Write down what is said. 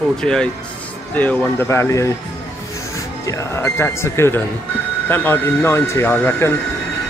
48 still undervalue. Yeah, that's a good one. That might be 90, I reckon.